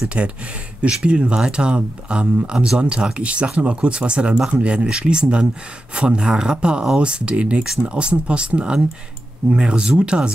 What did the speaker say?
Wir spielen weiter am Sonntag. Ich sage noch mal kurz, was wir dann machen werden. Wir schließen dann von Harappa aus den nächsten Außenposten an. Mersuta.